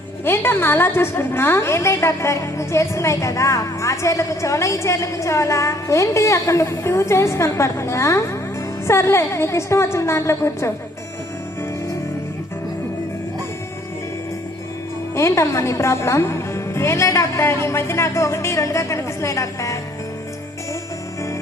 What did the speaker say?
ఏంటమ్మా అలా చూసుకుంటున్నా? ఏం లేదు డాక్టర్, టూ చైర్స్ ఉన్నాయి కదా, ఆ చైర్లో కూర్చోవాలా ఈ చైర్లో కూర్చోవాలా? ఏంటి అక్కడ నీకు టూ చైర్స్ కనపడుతున్నాయా? సర్లే, నీకు ఇష్టం వచ్చిన దాంట్లో కూర్చో. ఏంటమ్మా నీ ప్రాబ్లం? ఏం లేదు డాక్టర్, ఈ మధ్య నాకు ఒకటి రెండుగా కనిపిస్తున్నాయి డాక్టర్.